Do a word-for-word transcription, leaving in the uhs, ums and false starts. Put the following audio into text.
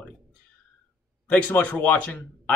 Thanks so much for watching.